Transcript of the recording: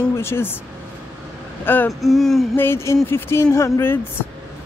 Which is made in 1500s.